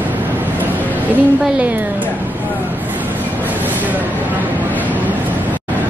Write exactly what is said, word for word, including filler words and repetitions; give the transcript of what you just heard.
Getting balloons.